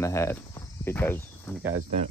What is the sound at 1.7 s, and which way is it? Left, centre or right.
Speech, centre.